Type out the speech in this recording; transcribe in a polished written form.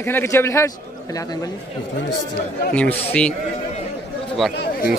هنا قلت يا بالحاج خلي عطيني نقول لي 62 62 تبارك.